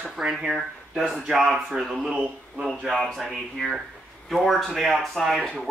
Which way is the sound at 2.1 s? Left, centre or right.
Centre.